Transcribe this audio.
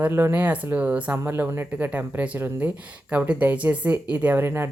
లోనే అసలు సమ్మర్లో ఉన్నట్టుగా టెంపరేచర్ ఉంది. కాబట్టి దయచేసి ఇది ఎవరైనా.